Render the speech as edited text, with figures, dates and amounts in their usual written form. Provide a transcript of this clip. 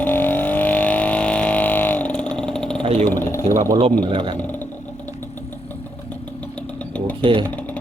ใครอยู่มันนี่ถือว่าบ่ล่มกันแล้วกัน โอเค